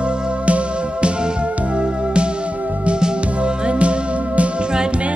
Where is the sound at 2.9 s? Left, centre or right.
Right.